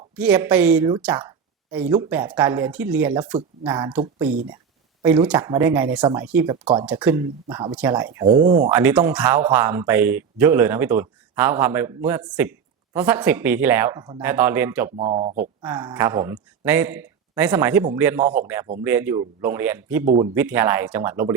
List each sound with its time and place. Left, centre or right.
0.2 s speech: centre
8.7 s speech: centre
15.6 s speech: centre